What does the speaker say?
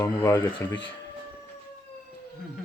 Buraya getirdik.